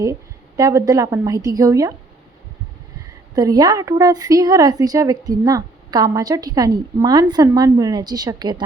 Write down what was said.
त्याबद्दल आपण माहिती घेऊया. तर या आठवड्यात सिंह राशीच्या व्यक्तींना कामाच्या ठिकाणी मान सन्मान मिळण्याची शक्यता.